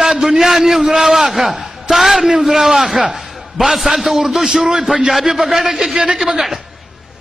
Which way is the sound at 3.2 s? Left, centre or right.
Centre.